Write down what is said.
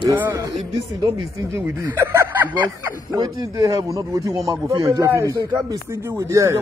If this thing, don't be stingy with it. Because wetin dey heaven, no be wetin one man go fit enjoy finish. So you can't be stingy with the